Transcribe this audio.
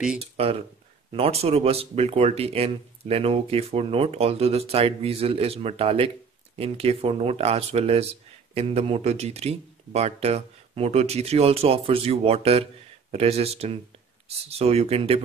Are not so robust build quality in Lenovo K4 Note, although the side bezel is metallic in K4 Note as well as in the Moto G3. But Moto G3 also offers you water resistant, so you can dip